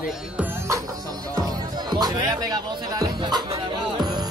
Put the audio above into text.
Te voy a pegar voces, dale.